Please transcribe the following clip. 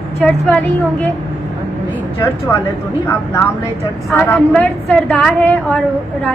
Church वाले ही होंगे। नहीं, चर्च वाले तो नहीं, आप नाम ले चर्च सारा। अनवर सरदार है और।